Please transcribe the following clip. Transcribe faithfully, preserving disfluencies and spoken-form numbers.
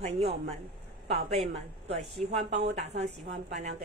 朋友们、宝贝们，对，喜欢帮我打上喜欢，把两个。